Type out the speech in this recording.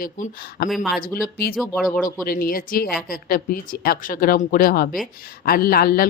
দেখুন, আমি মাছগুলো পিসও বড় বড় করে নিয়েছি, এক একটা পিস 100 গ্রাম করে হবে। আর লাল লাল।